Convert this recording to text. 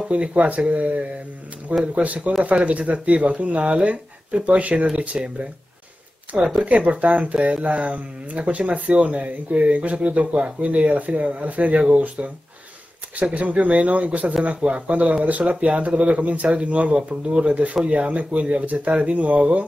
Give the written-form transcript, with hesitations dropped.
Quindi qua c'è quella seconda fase vegetativa autunnale per poi scendere a dicembre. Ora, perché è importante la concimazione in questo periodo qua, quindi alla fine di agosto? Che siamo più o meno in questa zona qua, quando adesso la pianta dovrebbe cominciare di nuovo a produrre del fogliame, quindi a vegetare di nuovo.